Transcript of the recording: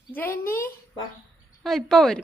Jenny. ആ, ഇപ്പൊ വരും.